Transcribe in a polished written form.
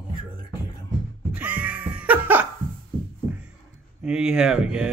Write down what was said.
Almost rather kick him. Here you have it, guys.